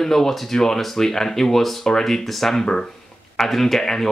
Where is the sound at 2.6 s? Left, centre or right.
Centre.